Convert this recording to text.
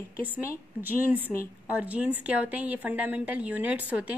किसमें? जीन्स में। और जीन्स क्या होते हैं? ये फंडामेंटल यूनिट्स होते हैं।